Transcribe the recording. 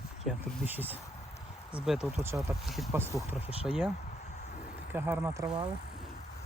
Таке тут більшість збито, тут ще отак під пастух трохи ще є. Така гарна трава.